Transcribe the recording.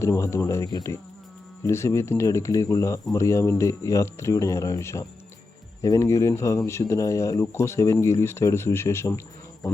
മഹത്വമുണ്ടായിരിക്കട്ടെ. എലിസബത്തിന്റെ അടുക്കിലേക്കുള്ള മറിയാമിന്റെ യാത്രയുടെ ഞായറാഴ്ച. എവൻഗേലിയൻ ഭാഗം വിശുദ്ധനായ ലൂക്കോസ് എവൻഗേലിയോസ്തായുടെ സുവിശേഷം.